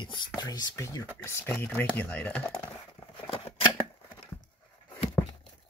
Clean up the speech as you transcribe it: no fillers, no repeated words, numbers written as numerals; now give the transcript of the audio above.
It's 3-speed regulator.